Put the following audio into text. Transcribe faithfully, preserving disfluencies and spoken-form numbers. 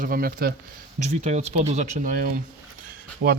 Wam, jak te drzwi tutaj od spodu zaczynają ładnie.